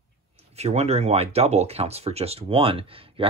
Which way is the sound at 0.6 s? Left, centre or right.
Centre.